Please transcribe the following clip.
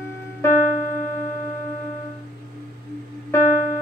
(no speech)